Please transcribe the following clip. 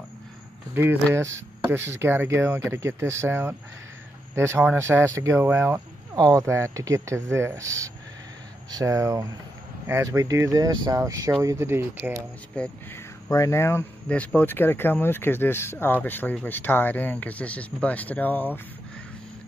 To do this, this has got to go. I got to get this out. This harness has to go out. All that to get to this. So as we do this, I'll show you the details. But right now, this bolt's got to come loose because this obviously was tied in because this is busted off.